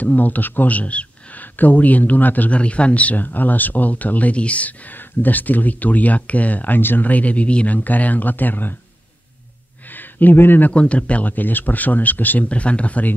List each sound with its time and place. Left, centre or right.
0.0 s speech: left
9.8 s a sound: left
10.7 s speech: left
12.4 s speech: left